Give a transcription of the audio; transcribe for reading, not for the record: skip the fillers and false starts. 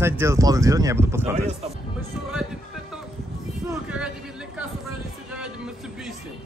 Делать плавное движение, я буду подхватывать. Мы что, ради этого, сука, ради медляка собрались или ради Митсубиси?